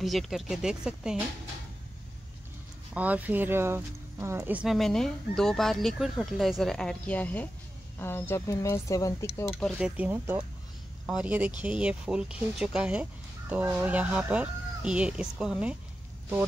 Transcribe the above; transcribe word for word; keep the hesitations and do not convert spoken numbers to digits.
Visit करके देख सकते हैं। और फिर इसमें मैंने दो बार liquid fertiliser add किया है जब भी मैं सेवंती के ऊपर देती हूँ तो। और ये देखिए ये फूल खिल चुका है, तो यहाँ पर ये इसको हमें तोड़।